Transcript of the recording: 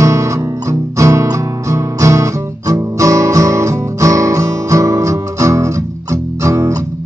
(no speech)